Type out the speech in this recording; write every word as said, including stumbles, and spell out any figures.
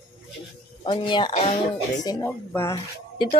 Unya ang sinugba. Dito.